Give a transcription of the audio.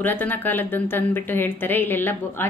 ಪುರಾತನ ಕಾಲದ್ದಂತ ಅಂದ್ಬಿಟ್ಟು ಹೇಳ್ತಾರೆ. ಇಲ್ಲೆಲ್ಲ.